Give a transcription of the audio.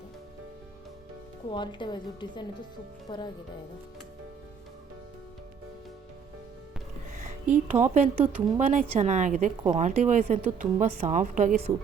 Quality wise, design ಅಂತೂ ಸೂಪರಾಗಿದೆ ಇದು. ಈ ಟಾಪ್ ಅಂತೂ ತುಂಬಾ ಚೆನ್ನಾಗಿದೆ. ಕ್ವಾಲಿಟಿ ವೈಸ್ ಅಂತೂ ತುಂಬ ಸಾಫ್ಟಾಗಿ.